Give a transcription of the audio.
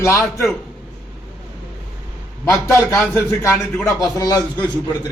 Last Makthal constituency కానించి కూడా బస్సులలో తీసుకొని చూపెడుతుంది.